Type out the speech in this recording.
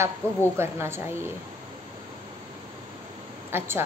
आपको वो करना चाहिए। अच्छा।